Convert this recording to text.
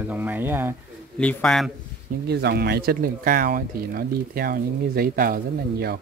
Dòng máy Lifan, những cái dòng máy chất lượng cao ấy, thì nó đi theo những cái giấy tờ rất là nhiều.